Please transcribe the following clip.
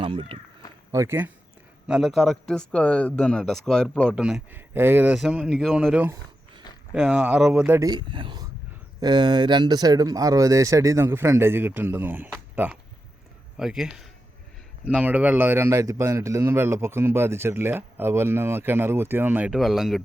കാണാൻ പറ്റും. ഓക്കെ, നല്ല കറക്റ്റ് ഇതാണ് കേട്ടോ, സ്ക്വയർ പ്ലോട്ടാണ്. ഏകദേശം എനിക്ക് തോന്നുന്നൊരു 60 അടി, രണ്ട് സൈഡും 60 അടി നമുക്ക് ഫ്രണ്ടേജ് കിട്ടുന്നുണ്ടെന്ന് തോന്നുന്നു കേട്ടോ. ഓക്കെ, നമ്മുടെ വെള്ളം 2018-ലൊന്നും വെള്ളപ്പൊക്കമൊന്നും ബാധിച്ചിട്ടില്ല. അതുപോലെ തന്നെ കിണർ കുത്തിയാൽ നന്നായിട്ട് വെള്ളം കിട്ടും.